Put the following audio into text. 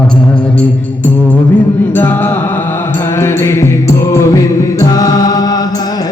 Hari Govinda Hari Govinda.